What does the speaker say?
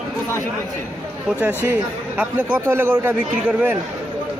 85। আপনি কত হলে গরুটা বিক্রি করবেন?